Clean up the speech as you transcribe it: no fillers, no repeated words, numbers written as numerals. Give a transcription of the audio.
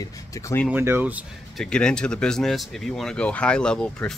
To clean windows, to get into the business, if you want to go high level,